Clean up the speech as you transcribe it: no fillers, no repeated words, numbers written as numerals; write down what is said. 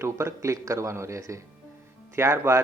ઉપર ક્લિક કરવાનો રહેશે. ત્યારબાદ.